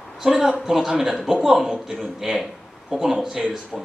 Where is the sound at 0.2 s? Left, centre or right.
Centre.